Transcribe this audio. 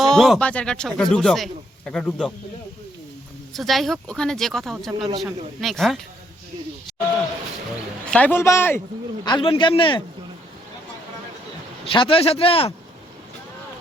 বাজারঘাট সব কিছু করছে। একটা ডুব দাও। সো যাই হোক, ওখানে যে কথা হচ্ছে আপনাদের সঙ্গে নেক্সট। হ্যাঁ? সাইফুল ভাই আসবেন কেমনে? সাঁতরে সাঁতরে।